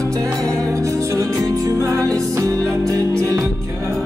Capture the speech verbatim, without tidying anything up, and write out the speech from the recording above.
Terre. Sur le cul, tu m'as laissé la tête et le cœur.